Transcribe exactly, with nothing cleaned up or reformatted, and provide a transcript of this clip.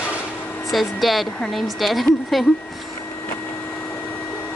It says dead. Her name's Dead in the thing.